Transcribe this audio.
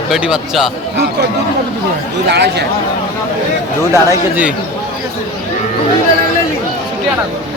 বেটি বাচ্চা। দুধ 2.5 KG.